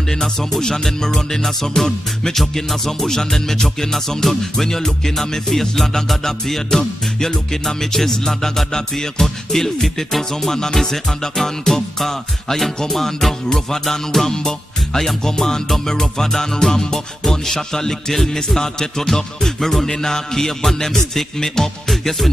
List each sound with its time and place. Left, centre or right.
0.1 s music: centre
14.3 s music: left
18.3 s speech: centre
19.1 s music: centre